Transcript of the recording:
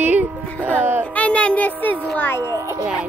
And then this is Wyatt. Yeah.